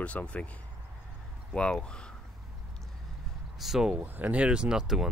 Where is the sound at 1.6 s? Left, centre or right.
Centre.